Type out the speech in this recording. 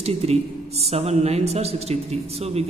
63, 7 nines are 63. So we